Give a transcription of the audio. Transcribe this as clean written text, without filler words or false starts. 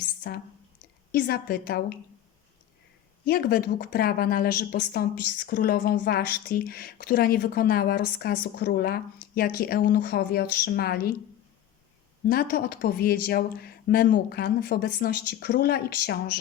I zapytał: jak według prawa należy postąpić z królową Waszti, która nie wykonała rozkazu króla, jaki eunuchowie otrzymali? Na to odpowiedział Memukan w obecności króla i książąt.